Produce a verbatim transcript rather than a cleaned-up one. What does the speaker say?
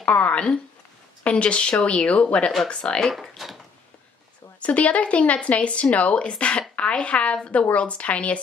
On and just show you what it looks like. So the other thing that's nice to know is that I have the world's tiniest